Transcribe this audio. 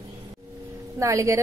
നാളികേരം.